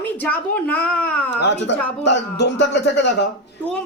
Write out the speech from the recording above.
আমি যাব না। আচ্ছা, আমি যাব না। দম থাকলে থেকে দেখা। দম।